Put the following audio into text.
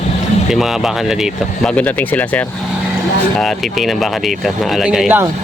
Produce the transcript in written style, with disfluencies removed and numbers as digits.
Ito yung mga baka nila dito. Bagong dating sila, sir. Titingnan baka dito ng alagay. Lang.